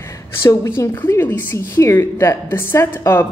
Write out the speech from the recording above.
So we can clearly see here that the set of